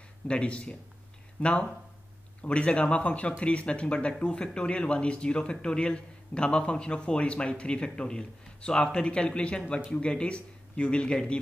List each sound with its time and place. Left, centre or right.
0.3 s speech: left